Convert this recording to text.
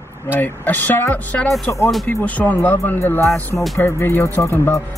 Right. A shout out to all the people showing love under the last Smokepurpp video, talking about